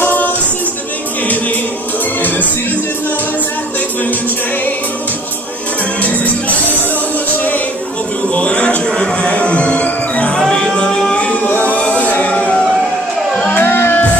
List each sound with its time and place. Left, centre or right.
8.4 s a sound: left
9.3 s music: left
10.5 s music: left
11.1 s music: left
12.3 s music: left
13.5 s music: left